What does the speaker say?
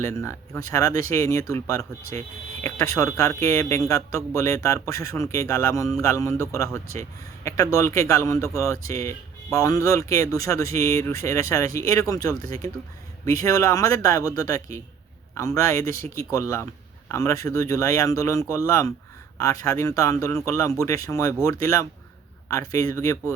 না। এখন সারা দেশে এ নিয়ে তুলপাড় হচ্ছে। একটা সরকারকে ব্যঙ্গাত্মক বলে তার প্রশাসনকে গালমন্দ করা হচ্ছে, একটা দলকে গালমন্দ করা হচ্ছে, বা অন্য দলকে দোষাদোষি, রেষারেষি এরকম চলতেছে। কিন্তু বিষয় হলো আমাদের দায়বদ্ধতা কী? আমরা এদেশে কি করলাম? আমরা শুধু জুলাই আন্দোলন করলাম আর স্বাধীনতা আন্দোলন করলাম, ভোটের সময় ভোট দিলাম আর ফেসবুকে।